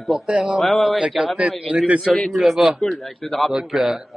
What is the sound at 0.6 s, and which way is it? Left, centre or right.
Speech, centre.